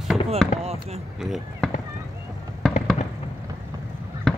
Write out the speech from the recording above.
Let them off then. Yeah.